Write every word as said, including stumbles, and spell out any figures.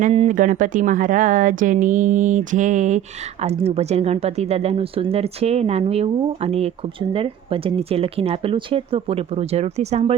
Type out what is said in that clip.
આનંદ ગણપતિ મહારાજની જય. આજનું ભજન ગણપતિ દાદાનું સુંદર છે, નાનું એવું અને ખૂબ સુંદર ભજન નીચે લખીને આપેલું છે, તો પૂરેપૂરું જરૂરથી સાંભળ.